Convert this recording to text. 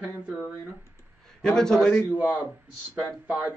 Panther Arena. Yep, it's a waiting. You spent 5